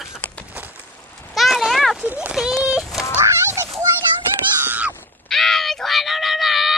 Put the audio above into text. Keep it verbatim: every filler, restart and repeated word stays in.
ได้แล้วชิ้นที่สี่โอ้ยไปช่วยเราเร็วๆอ้าวไปช่วยเราเร็วๆ